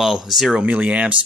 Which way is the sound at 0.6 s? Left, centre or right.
Centre.